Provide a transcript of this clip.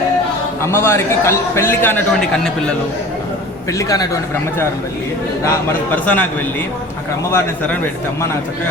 అమ్మవారికి పెళ్లి కానటువంటి కన్నె పిల్లలు, పెళ్లి కానటువంటి బ్రహ్మచారులు వెళ్ళి మరి బర్సానాకు వెళ్ళి అక్కడ అమ్మవారిని శరణు పెడితే అమ్మ నాకు చక్కగా.